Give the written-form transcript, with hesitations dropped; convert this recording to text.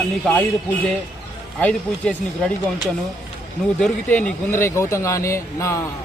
నీకు ఆయుధ పూజ చేసి నీకు రెడీగా ఉంచాను. నువ్వు దొరికితే నీకు ఉందరే గౌతమ్ కానీ నా.